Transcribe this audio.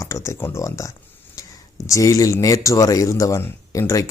மாற்றத்தை கொண்டு வந்தார். ஜெயிலில் நேற்று வரை இருந்தவன் இன்றைக்கு